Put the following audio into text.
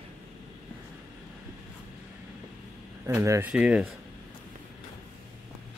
And there she is.